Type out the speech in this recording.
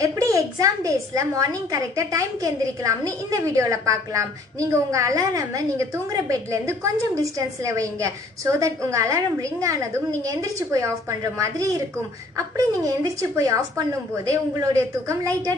எப்படி எக்ஸாம் டேஸில் மார்னிங் கரெக்டாக டைம்க்கு எந்திரிக்கலாம்னு இந்த வீடியோவில் பார்க்கலாம். நீங்கள் உங்கள் அலாரமை நீங்கள் தூங்குற பெட்லேருந்து கொஞ்சம் டிஸ்டன்ஸில் வைங்க. ஸோ that உங்கள் அலாரம் ரிங் ஆனதும் நீங்கள் எந்திரிச்சு போய் ஆஃப் பண்ணுற மாதிரி இருக்கும். அப்படி நீங்கள் எந்திரிச்சு போய் ஆஃப் பண்ணும்போதே உங்களுடைய தூக்கம் லைட்டாக